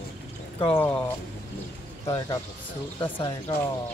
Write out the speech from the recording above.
ก็ ต่อยกับสุตะไซก็